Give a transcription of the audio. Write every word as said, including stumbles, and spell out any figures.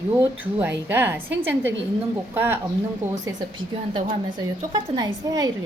요 두 아이가 생장등이 있는 곳과 없는 곳에서 비교한다고 하면서 요 똑같은 아이 세 아이를.